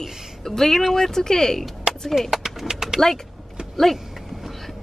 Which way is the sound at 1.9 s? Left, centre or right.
Right.